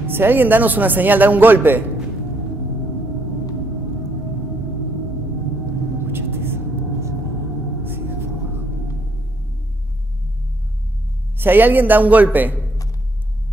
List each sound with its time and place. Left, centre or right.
0.0 s speech: right
6.0 s vehicle: right
11.3 s a man's voice: right